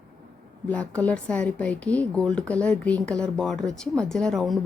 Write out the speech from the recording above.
Black colour sari పైకి gold colour, green colour border వచ్చి మధ్యలో రౌండ్.